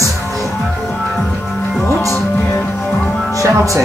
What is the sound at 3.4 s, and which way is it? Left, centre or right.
Speech, right.